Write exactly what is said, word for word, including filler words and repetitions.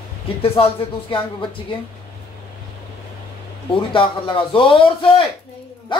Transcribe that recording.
कितने साल से तू उसके आंख पे बच्ची के? पूरी ताकत लगा, जोर से।